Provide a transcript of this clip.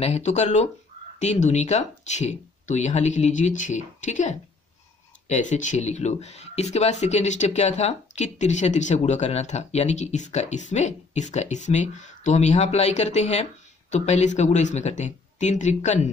है तो कर लो, 3 दूनी का 6, तो यहाँ लिख लीजिए 6, ठीक है, ऐसे 6 लिख लो। इसके बाद सेकेंड स्टेप क्या था कि तिरछा तिरछा गुणा करना था, यानी कि इसका इसमें, इसका इसमें, तो हम यहाँ अप्लाई करते हैं। तो पहले इसका गुणा इसमें करते हैं, 3 त्रिक का।